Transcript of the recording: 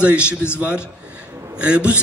işimiz var. Bu